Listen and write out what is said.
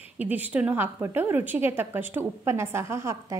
ಇದಿಷ್ಟನ್ನು ಹಾಕ್ಬಿಟ್ಟು ರುಚಿಗೆ ತಕ್ಕಷ್ಟು ಉಪ್ಪನ್ನು ಸಹ ಹಾಕ್ತಾ.